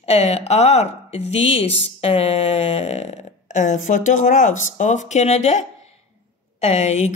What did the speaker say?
Are these photographs of Canada؟